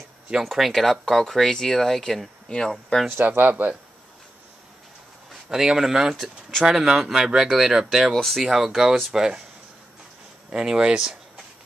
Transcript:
You don't crank it up all crazy like, and, you know, burn stuff up. But I think I'm going to try to mount my regulator up there. We'll see how it goes, but anyways.